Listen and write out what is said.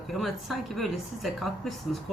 Ama sanki böyle siz de kalkmışsınız.